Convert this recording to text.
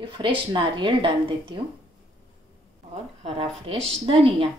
Fresh नारियल डाल देती हूँ और हरा फ्रेश धनिया।